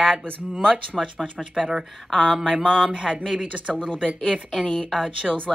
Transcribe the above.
Was much, much, much, much better. My mom had maybe just a little bit, if any, chills left.